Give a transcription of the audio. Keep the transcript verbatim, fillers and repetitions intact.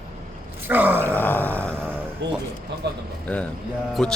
아, 뭐, 단간 단간. 예. 야.